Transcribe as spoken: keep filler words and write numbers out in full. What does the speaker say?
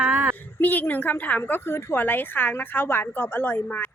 มีอีกหนึ่งคำถามก็คือถั่วไร้ค้างนะคะ หวานกรอบอร่อยไหม